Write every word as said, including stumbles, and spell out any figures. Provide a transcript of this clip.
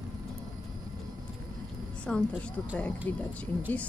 Są też tutaj, jak widać, indisy.